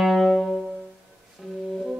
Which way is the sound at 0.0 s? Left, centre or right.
Centre.